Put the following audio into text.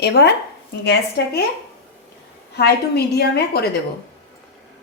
এবার গ্যাসটাকে high two মিডিয়ামে করে দেব।